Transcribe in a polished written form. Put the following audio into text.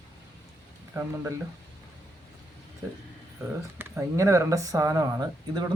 കാണുന്നുണ്ടല്ലോ. ഇത് ഇങ്ങനെ വരേണ്ട സാധനമാണ്. ഇതിവിടെ.